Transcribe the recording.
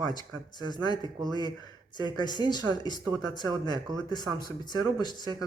Це, знаєте, коли це якась інша істота, це одне. Коли ти сам собі це робиш, це як.